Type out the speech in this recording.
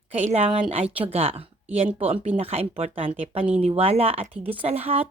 Kailangan ay tiyaga. Yan po ang pinaka-importante, paniniwala at higit sa lahat,